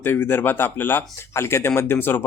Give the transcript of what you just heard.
विदर्भात आपल्याला हलक्या ते मध्यम स्वरूपात.